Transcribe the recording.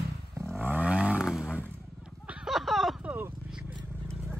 Oh!